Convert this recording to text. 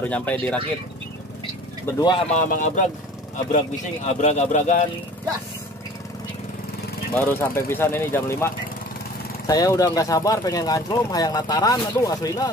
Baru nyampe di rakit. Berdua sama Mang Abrag, Abrag bising, abrag-abragan. Gas. Baru sampai pisan ini jam 5. Saya udah nggak sabar pengen nganclum, hayang nataran, aduh aslina.